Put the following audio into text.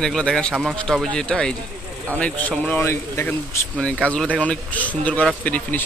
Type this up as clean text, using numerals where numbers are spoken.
এগুলো দেখেন সামনে অংশটা হবে যে এটা, এই যে অনেক সম্পূর্ণ অনেক দেখেন মানে কাজগুলো দেখেন অনেক সুন্দর করা ফিনিশিং।